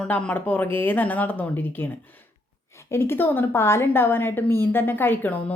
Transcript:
അമ്മയുടെ പുറകെ തന്നെ നടന്നുകൊണ്ടിരിക്കുകയാണ്. എനിക്ക് തോന്നുന്നു പാലുണ്ടാവാനായിട്ട് മീൻ തന്നെ കഴിക്കണമെന്ന്.